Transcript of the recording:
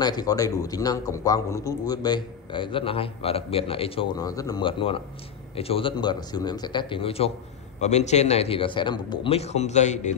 Này thì có đầy đủ tính năng cổng quang Bluetooth, USB. Đấy, rất là hay, và đặc biệt là echo nó rất là mượt luôn ạ. Echo rất mượt và xíu nữa em sẽ test tiếng echo. Và bên trên này thì nó sẽ là một bộ mic không dây đến.